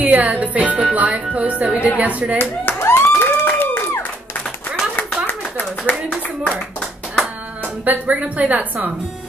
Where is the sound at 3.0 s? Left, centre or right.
Left.